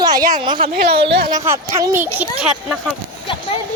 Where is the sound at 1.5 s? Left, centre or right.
Centre.